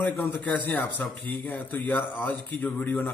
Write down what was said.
तो कैसे हैं आप सब? ठीक हैं? तो यार आज की जो वीडियो ना।